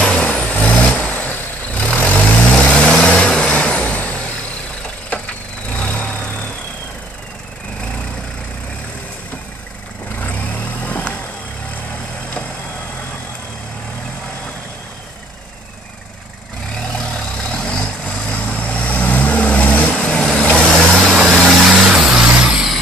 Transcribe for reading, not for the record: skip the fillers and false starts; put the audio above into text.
(no speech)